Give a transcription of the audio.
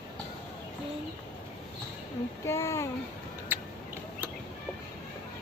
Okay.